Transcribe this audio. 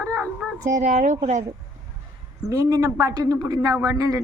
சரி, அழுவக்கூடாது. வீந்தின பட்டுன்னு பிடிந்தா ஒன்றும் இல்லை.